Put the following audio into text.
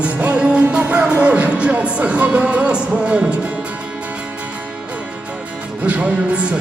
Знаю, напевно, життя — це хода на смерть. Лишаються.